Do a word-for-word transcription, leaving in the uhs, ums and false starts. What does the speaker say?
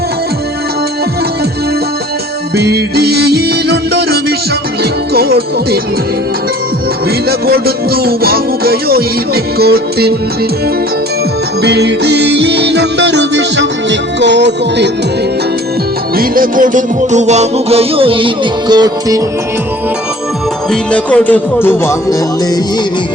ബീഡിയിലുണ്ടൊരു വിഷം നിക്കോട്ടിൻ, വില കൊടുത്തു വാങ്ങുകയോ ഈ നിക്കോട്ടിൻ. ബീഡിയിലുണ്ടൊരു വിഷം നിക്കോട്ടിൻ, വില കൊടുത്തു വാങ്ങുകയോ ഈ നിക്കോട്ടിൻ. വില കൊടുത്തു വാങ്ങല്ലേ ഈ.